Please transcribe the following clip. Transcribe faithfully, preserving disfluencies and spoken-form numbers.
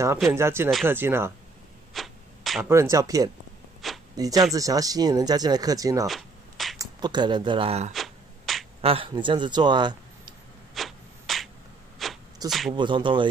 想要骗人家进来氪金啊？啊，不能叫骗，你这样子想要吸引人家进来氪金啊，不可能的啦！啊，你这样子做啊，就是普普通通而已。